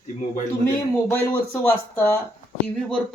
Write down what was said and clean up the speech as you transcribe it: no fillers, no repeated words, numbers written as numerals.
ती मोबाईल. तुम्ही मोबाईलवरचं वाचता, टीव्हीवर.